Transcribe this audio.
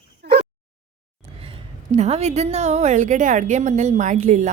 ನಾವಿದನ್ನು ಒಳಗಡೆ ಅಡುಗೆ ಮನೇಲಿ ಮಾಡಲಿಲ್ಲ.